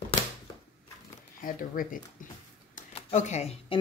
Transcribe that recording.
Had to rip it. Okay, and